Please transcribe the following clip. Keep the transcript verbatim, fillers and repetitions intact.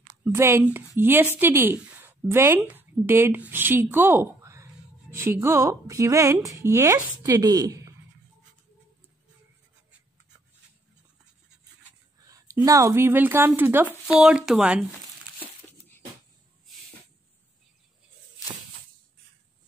Went yesterday. When did she go? She go, she went yesterday. Now we will come to the fourth one.